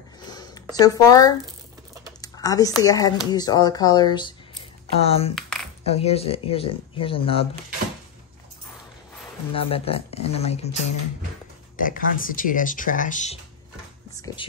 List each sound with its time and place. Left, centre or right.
0.3 s a sound: centre
2.2 s speech: centre
5.3 s a sound: centre
5.9 s speech: centre
9.5 s speech: centre
11.7 s speech: left